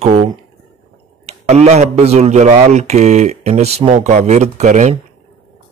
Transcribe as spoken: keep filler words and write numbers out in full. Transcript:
को अल्लाह रब्बे ज़ुल जलाल के इन इस्मों का विर्द करें।